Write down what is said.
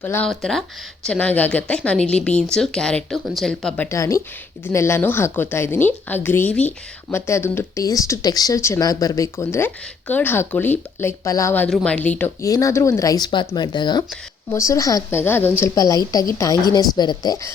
ಪಲಾವ್ ಥರ ಚೆನ್ನಾಗಾಗತ್ತೆ. ನಾನಿಲ್ಲಿ ಬೀನ್ಸು, ಕ್ಯಾರೆಟು, ಒಂದು ಸ್ವಲ್ಪ ಬಟಾಣಿ ಇದನ್ನೆಲ್ಲನೂ ಹಾಕೋತಾ ಇದ್ದೀನಿ. ಆ ಗ್ರೇವಿ ಮತ್ತು ಅದೊಂದು ಟೇಸ್ಟ್, ಟೆಕ್ಸ್ಚರ್ ಚೆನ್ನಾಗಿ ಬರಬೇಕು ಅಂದರೆ ಕರ್ಡ್ ಹಾಕ್ಕೊಳ್ಳಿ. ಲೈಕ್ ಪಲಾವ್ ಆದರೂ ಮಾಡಲಿ, ಏನಾದರೂ ಒಂದು ರೈಸ್ ಬಾತ್ ಮಾಡಿದಾಗ ಮೊಸರು ಹಾಕಿದಾಗ ಅದೊಂದು ಸ್ವಲ್ಪ ಲೈಟಾಗಿ ಟ್ಯಾಂಗಿನೆಸ್ ಬರುತ್ತೆ.